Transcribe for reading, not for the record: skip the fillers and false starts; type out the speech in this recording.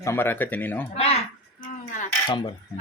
ಸಾಂಬಾರು ಹಾಕತ್ತೆ ನೀನು? ಸಾಂಬಾರು.